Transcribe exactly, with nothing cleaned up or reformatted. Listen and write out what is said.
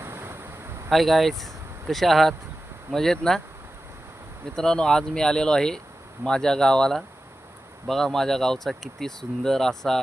Hi guys, कसे आहात? मजेत ना? मित्रांनो, आज मी आलेलो आहे माझ्या गावाला. बघा, माझ्या गावचा किती सुंदर असा.